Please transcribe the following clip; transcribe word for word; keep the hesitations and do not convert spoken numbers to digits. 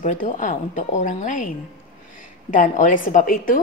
Berdoa untuk orang lain. Dan oleh sebab itu,